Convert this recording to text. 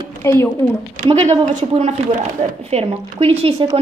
E io uno. Magari dopo faccio pure una figura. Fermo. 15 secondi.